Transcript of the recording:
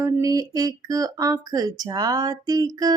ને એક આંખ જાતી.